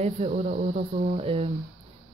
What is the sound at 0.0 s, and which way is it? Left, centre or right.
Speech, right.